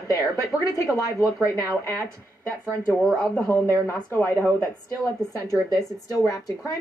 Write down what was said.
There. But we're going to take a live look right now at that front door of the home there in Moscow, Idaho, that's still at the center of this. It's still wrapped in crime.